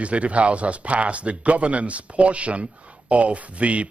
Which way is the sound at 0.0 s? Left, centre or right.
Right.